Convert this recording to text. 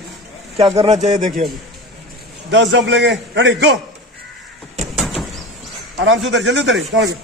क्या करना चाहिए देखिए, अभी 10 जंप लेंगे, रेडी गो। आराम से उधर, जल्दी उधर दौड़ के।